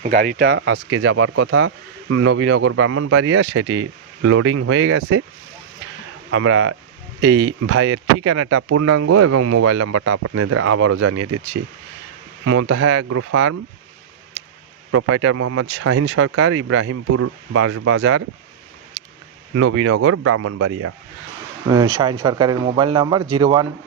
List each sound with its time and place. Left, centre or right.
0.0 s speech: right
6.3 s speech: right
14.9 s speech: right
19.5 s speech: right
21.7 s speech: centre